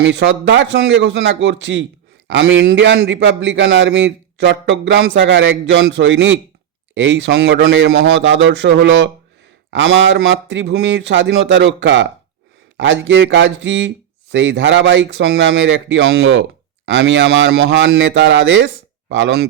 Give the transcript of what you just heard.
আমি শ্রদ্ধার সঙ্গে ঘোষণা করছি, আমি ইন্ডিয়ান রিপাবলিকান আর্মির চট্টগ্রাম শাখার একজন সৈনিক। এই সংগঠনের মহৎ আদর্শ হল আমার মাতৃভূমির স্বাধীনতা রক্ষা। আজকের কাজটি সেই ধারাবাহিক সংগ্রামের একটি অঙ্গ। আমি আমার মহান নেতার আদেশ পালন।